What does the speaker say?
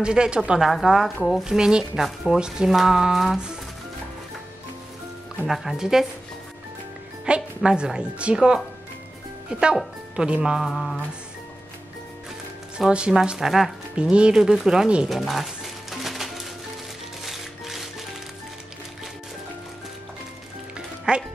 じでちょっと長く大きめにラップを引きます。こんな感じです。はい、まずはいちごヘタを取ります。そうしましたらビニール袋に入れます。はい。